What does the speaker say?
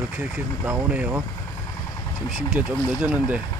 이렇게 나오네요. 지금 심기가 좀 늦었는데.